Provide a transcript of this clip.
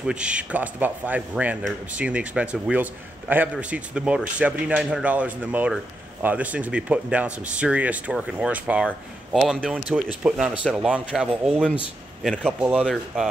Which cost about $5 grand. They're obscenely expensive wheels. I have the receipts for the motor, $7,900 in the motor. This thing's gonna be putting down some serious torque and horsepower. All I'm doing to it is putting on a set of long travel Ohlins and a couple other